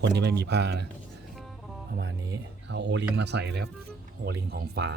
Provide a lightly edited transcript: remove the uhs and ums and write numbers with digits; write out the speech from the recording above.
คนที่ไม่มีผ้านะ ประมาณนี้เอา O-ring มาใส่เลยครับ O-ring ของฝา